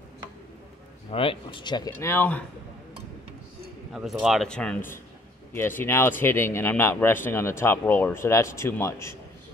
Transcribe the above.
All right, let's check it now. That was a lot of turns. Yeah, see, now it's hitting and I'm not resting on the top roller, so that's too much.